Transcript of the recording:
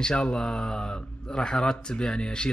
شاء الله راح أرتب يعني اشيل.